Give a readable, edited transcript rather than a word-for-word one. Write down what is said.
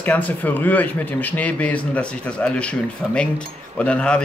Das Ganze verrühre ich mit dem Schneebesen, dass sich das alles schön vermengt. Und dann habe